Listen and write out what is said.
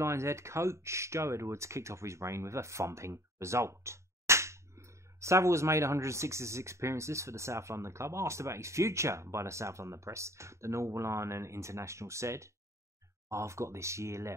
Lions head coach Joe Edwards kicked off his reign with a thumping result. Savill has made 166 appearances for the South London club. Asked about his future by the South London press, the Northern Ireland international said, "I've got this year left.